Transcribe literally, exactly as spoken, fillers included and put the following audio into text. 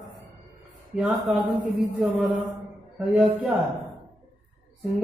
यहाँ कार्बन के बीच जो हमारा है यह क्या है, सिंगल।